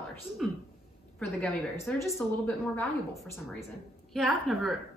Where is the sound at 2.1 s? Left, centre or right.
Centre.